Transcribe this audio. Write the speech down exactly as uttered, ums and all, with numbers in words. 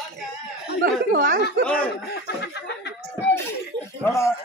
Bớt quá.